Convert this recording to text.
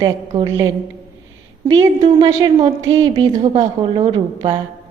ত্যাগ করলেন। বিয়ের 2 মাসের মধ্যেই বিধবা হল রূপা।